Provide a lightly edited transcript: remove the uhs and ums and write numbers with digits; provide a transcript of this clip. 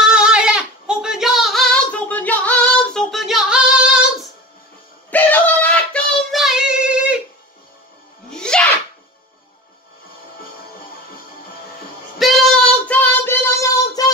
Yeah. Open your arms, open your arms, open your arms. People will act alright. Yeah! Been a long time, been a long time.